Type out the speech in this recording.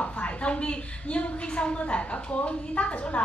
Phải thông đi, nhưng khi xong cơ thể các cô ý tắc ở chỗ nào?